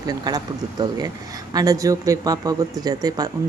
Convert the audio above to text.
ಕಡಪುಡ್ದಿತ್ತೊಲ್ಗೆ. And ಜೋಕ್ಲೆಗ್ ಪಾಪ ಗೊತ್ತುಜತೆ.